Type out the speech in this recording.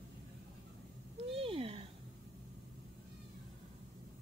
Yeah.